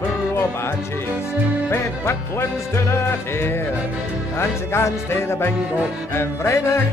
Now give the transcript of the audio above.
Full of badges, red butlins do not hair, and she gans to the bingo every night.